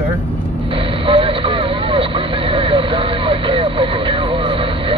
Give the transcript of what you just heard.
That's good, Louis. Good to hear you. I'm down in my camp up at Deer Harbor.